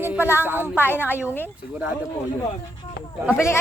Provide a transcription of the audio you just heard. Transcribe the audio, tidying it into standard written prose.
Yun pala ang pain ng ayungin. Sigurado po yun. Pabiling.